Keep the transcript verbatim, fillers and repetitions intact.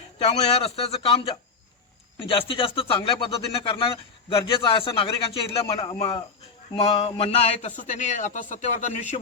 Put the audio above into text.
त्यामुळे ह्या रस्त्याचं काम जा- जास्तीत जास्त चांगल्या पद्धतीने करणं गरजेचं आहे, असं नागरिकांच्या इथलं म्हण म- म- म्हणणं आहे. तसंच त्यांनी आता सत्यवार्ता न्यूजशी.